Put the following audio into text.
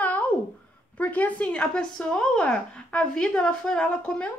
Porque assim, a pessoa, a vida, ela foi lá, ela comentou.